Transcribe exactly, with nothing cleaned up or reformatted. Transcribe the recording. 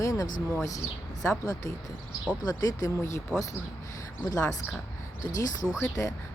Не в змозі заплатити, оплатити мої послуги, будь ласка, тоді слухайте.